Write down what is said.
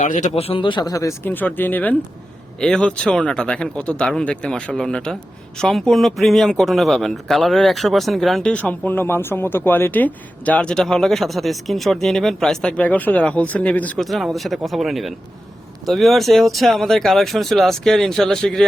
আর যেটা পছন্দ সাথে সাথে স্ক্রিনশট দিয়ে নেবেন। এই হচ্ছে ওড়নাটা, দেখেন কত দারুণ দেখতে মাশাআল্লাহ ওড়নাটা। সম্পূর্ণ প্রিমিয়াম কটনে পাবেন, কালারের 100% গ্যারান্টি, সম্পূর্ণ মানসম্মত কোয়ালিটি। যার যেটা ভালো লাগে সাথে সাথে স্ক্রিনশট দিয়ে নেবেন। প্রাইস থাকবে 1100। যারা হোলসেল নিয়ে বিজনেস করতে চান আমাদের সাথে কথা বলে নেবেন। তো ভিউয়ার্স, এই হচ্ছে আমাদের কালেকশন ছিল আজকের। ইনশাআল্লাহ শীঘ্রই।